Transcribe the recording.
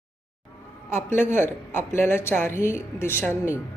आपलं घर आपल्याला चारही दिशांनी.